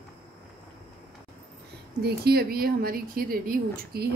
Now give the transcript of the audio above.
देखिए अभी ये हमारी खीर रेडी हो चुकी है।